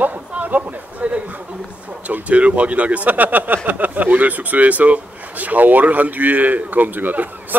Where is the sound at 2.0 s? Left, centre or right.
Right.